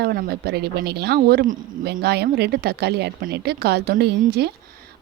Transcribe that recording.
நம்ம இப்போ ரெடி பண்ணிக்கலாம். ஒரு வெங்காயம், 2 தக்காளி ஆட் பண்ணிவிட்டு கால் துண்டு இஞ்சி,